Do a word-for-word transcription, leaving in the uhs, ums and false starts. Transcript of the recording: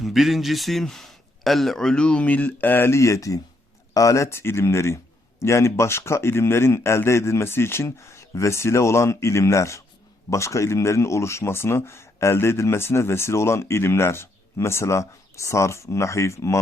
Birincisi el-ulumil aliyeti, alet ilimleri. Yani başka ilimlerin elde edilmesi için vesile olan ilimler. Başka ilimlerin oluşmasını elde edilmesine vesile olan ilimler. Mesela sarf, nahiv,